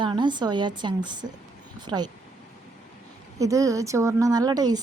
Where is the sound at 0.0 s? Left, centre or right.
Centre.